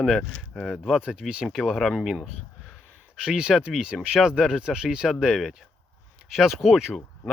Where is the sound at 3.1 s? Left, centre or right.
Centre.